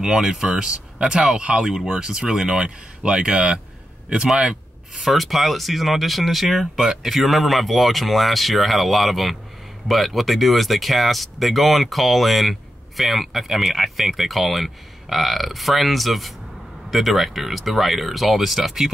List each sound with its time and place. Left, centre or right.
0.0 s speech: centre
5.0 s speech: centre